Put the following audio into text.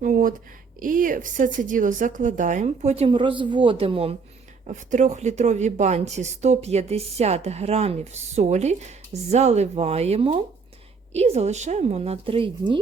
От. І все це діло закладаємо, потім розводимо в 3-літровій банці 150 грамів солі, заливаємо і залишаємо на 3 дні.